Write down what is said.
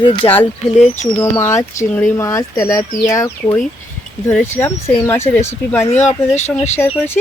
জাল ফেলে চুনো মাছ, চিংড়ি মাছ, তেলাপিয়া, কই ধরেছিলাম, সেই মাছের রেসিপি বানিয়েও আপনাদের সঙ্গে শেয়ার করেছি।